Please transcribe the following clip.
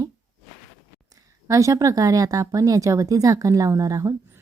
अशा प्रकारे आता आपण याच्यावरती झाकण लावणार आहोत.